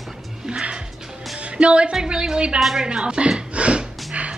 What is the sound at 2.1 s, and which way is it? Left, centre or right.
Speech, right.